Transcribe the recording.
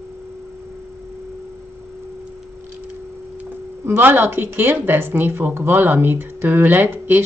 Valaki kérdezni fog valamit tőled, és